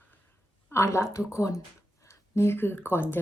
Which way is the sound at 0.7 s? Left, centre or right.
Left.